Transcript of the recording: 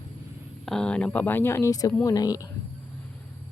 Nampak banyak ni semua naik.